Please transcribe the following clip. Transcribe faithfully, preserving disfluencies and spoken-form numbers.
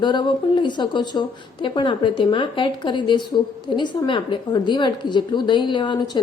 રવો પણ લઈ શકો છો, તે પણ આપણે તેમાં એડ કરી દઈશું. તેની સામે આપણે અડધી વાટકી જેટલું દહીં લેવાનું છે.